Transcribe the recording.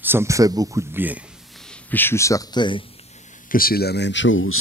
Ça me fait beaucoup de bien. Puis je suis certain que c'est la même chose.